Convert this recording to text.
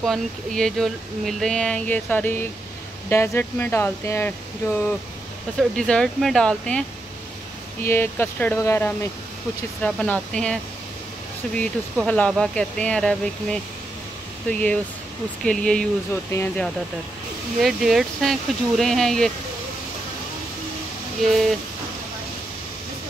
ये जो मिल रहे हैं ये सारी डेजर्ट में डालते हैं, जो डिज़र्ट में डालते हैं, ये कस्टर्ड वगैरह में कुछ इस तरह बनाते हैं स्वीट, उसको हलावा कहते हैं अरबिक में, तो ये उसके लिए यूज़ होते हैं ज़्यादातर। ये डेट्स हैं, खजूरें हैं ये।